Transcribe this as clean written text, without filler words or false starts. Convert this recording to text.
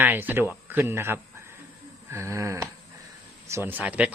ายสะดวกขึ้นนะครับ ส่วนสายสเปค